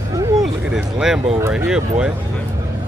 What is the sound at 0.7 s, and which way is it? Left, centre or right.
Speech, centre.